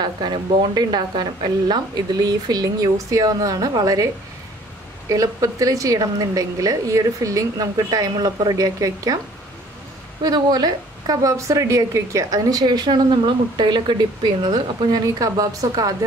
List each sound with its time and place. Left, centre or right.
0.0 s a woman's voice: right
5.1 s a woman's voice: right
10.2 s a woman's voice: right